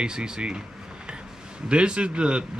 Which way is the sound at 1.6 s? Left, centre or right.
Right.